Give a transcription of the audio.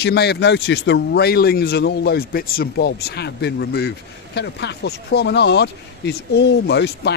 You may have noticed the railings and all those bits and bobs have been removed. Kato Paphos Promenade is almost back.